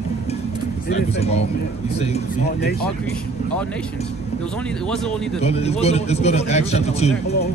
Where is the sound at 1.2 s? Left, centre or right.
Left.